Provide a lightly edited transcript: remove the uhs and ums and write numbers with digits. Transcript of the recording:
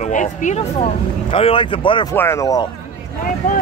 The wall. It's beautiful. How do you like the butterfly on the wall?